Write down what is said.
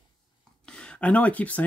I know I keep saying